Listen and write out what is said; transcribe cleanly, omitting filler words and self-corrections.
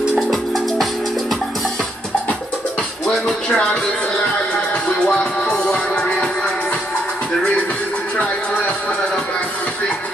When we travel this land, we walk for one reason. The reason is to try to help another man to think.